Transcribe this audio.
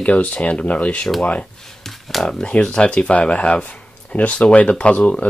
Ghost hand. I'm not really sure why. Here's the Type T5 I have. And just the way the puzzle,